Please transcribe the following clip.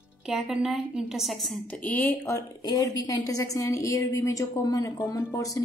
क्या करना है, इंटरसेक्शन। तो ए और बी का इंटरसेक्शन यानी ए और बी में जो कॉमन है, कॉमन पोर्शन।